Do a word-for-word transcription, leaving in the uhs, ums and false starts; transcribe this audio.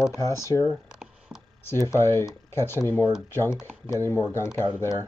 Pass here. See if I catch any more junk, get any more gunk out of there.